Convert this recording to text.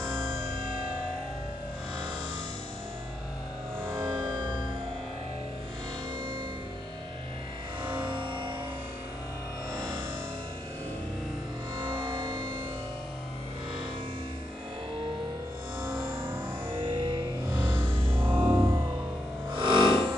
(no speech)